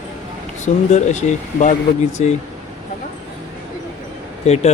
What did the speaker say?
सुंदर असे बागबगीचे, थिएटर.